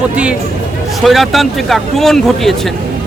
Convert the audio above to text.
প্রতি স্বৈরতান্ত্রিক আক্রমণ ঘটিয়েছেন।